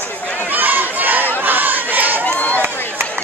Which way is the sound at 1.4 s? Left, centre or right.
Right.